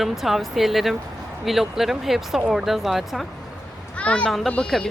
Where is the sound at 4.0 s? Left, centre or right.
Centre.